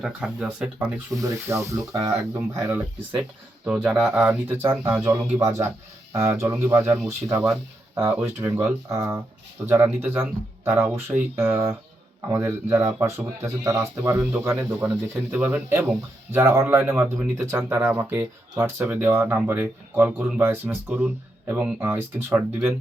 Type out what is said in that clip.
এটা খাট দেওয়া সেট, অনেক সুন্দর একটি আউটলুক, একদম ভাইরাল একটি সেট। তো যারা নিতে চান, জলঙ্গি বাজার, মুর্শিদাবাদ, ওয়েস্ট বেঙ্গল। তো যারা নিতে চান তারা অবশ্যই আমাদের যারা পার্শ্ববর্তী আছেন তারা আসতে পারবেন দোকানে, দোকানে দেখে নিতে পারবেন। এবং যারা অনলাইনের মাধ্যমে নিতে চান তারা আমাকে হোয়াটসঅ্যাপে দেওয়া নাম্বারে কল করুন বা SMS করুন এবং স্ক্রিনশট দিবেন।